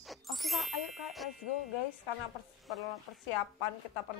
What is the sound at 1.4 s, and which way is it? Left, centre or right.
Speech, left.